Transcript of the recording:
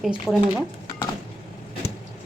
Paste করে নেব।